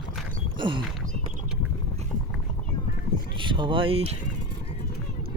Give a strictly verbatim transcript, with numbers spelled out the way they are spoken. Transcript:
সবাই।